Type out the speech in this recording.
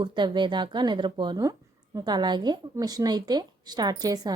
పూర్తవ్వేదాకా నిద్రపోను. ఇంకా అలాగే మిషన్ అయితే స్టార్ట్ చేశాను.